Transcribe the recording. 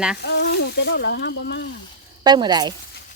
นะ เออ เฮาฮู้แต่โดนแล้ว เฮาบ่มา ไปมื้อใด